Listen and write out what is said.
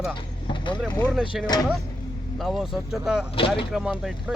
ಅಂದರೆ ಮೂರನೇ ಶನಿವಾರ ನಾವು ಸ್ವಚ್ಛತಾ ಕಾರ್ಯಕ್ರಮ ಅಂತ ಇಟ್ಟರೆ.